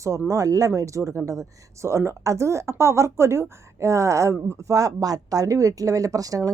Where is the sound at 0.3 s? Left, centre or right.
Right.